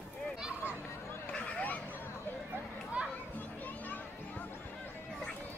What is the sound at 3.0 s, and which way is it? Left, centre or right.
Children playing, centre.